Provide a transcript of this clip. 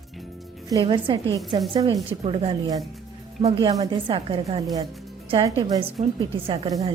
फ्लेवरसाठी 1 चमचा वेलची पूड घालूयात. मग यामध्ये साखर घालूयात. 4 टेबलस्पून पिठी साखर घालूयात.